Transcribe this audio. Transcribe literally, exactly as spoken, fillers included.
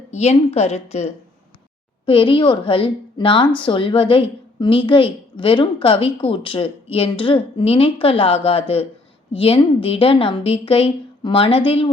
என் கருத்து. பெரியோர்கள் நான் சொல்வதை மிகை, வெறும் கவிக்கூற்று என்று நினைக்கலாகாது. என் திட நம்பிக்கை மனதில்.